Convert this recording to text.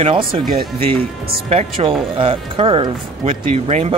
Can also get the spectral curve with the rainbow.